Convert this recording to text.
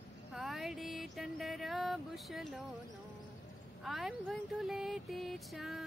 Hide it under a bushel, oh no, I'm going to let it shine.